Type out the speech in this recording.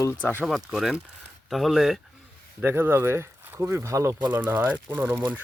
চাষাবাদ করেন তাহলে দেখা যাবে খুবই ভালো ফলন হয়, 15 মণ।